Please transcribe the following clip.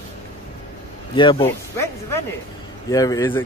Yeah, but expensive, isn't it? Yeah, it is.